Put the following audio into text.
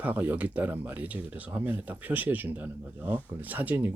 여기 있다란 말이지. 그래서 화면에 딱 표시해 준다는 거죠. 그래서 사진이고.